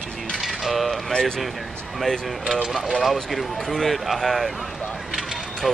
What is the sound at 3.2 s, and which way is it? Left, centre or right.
Speech, centre.